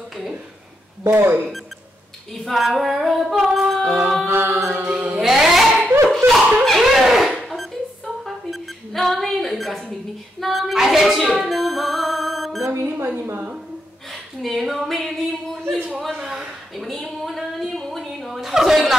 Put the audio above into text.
Okay. Boy. If I were a boy. Yeah. I've been so happy. Now me, no, you can sing with me. I hate you. That was not even.